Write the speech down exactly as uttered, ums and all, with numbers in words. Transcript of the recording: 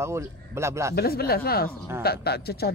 Baru belas-belas. Belas-belas lah. Ha. Tak tak cecah.